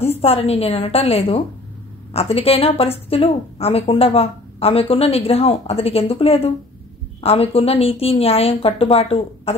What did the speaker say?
సాధిస్తారని నేను అనటం లేదు. అతనికైనా పరిస్థితులు ఆమెకుండవా? ఆమెకున్న నిగ్రహం అతనికి ఎందుకు లేదు? ఆమెకున్న నీతి, న్యాయం, కట్టుబాటు.